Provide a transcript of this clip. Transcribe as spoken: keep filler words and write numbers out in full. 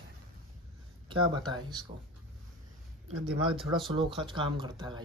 क्या बताएं इसको, दिमाग थोड़ा स्लो काम करता है।